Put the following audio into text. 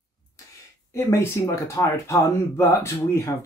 It may seem like a tired pun, but we have